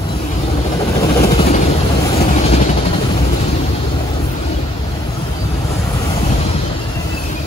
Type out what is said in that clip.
(no speech)